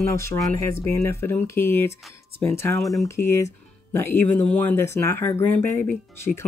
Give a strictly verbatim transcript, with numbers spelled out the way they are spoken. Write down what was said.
Know Sharonda has been there for them kids, spend time with them kids. Not even the one that's not her grandbaby. She